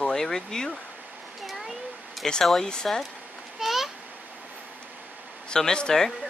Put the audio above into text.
Toy review? Is that what you said? So, mister?